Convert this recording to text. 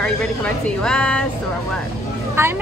Are you ready to come back to the U.S. or what? I'm